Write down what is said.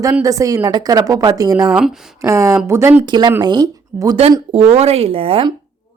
புதன் தசை நடக்கிறப்போ பார்த்தீங்கன்னா புதன் கிழமை புதன் ஓரையில்.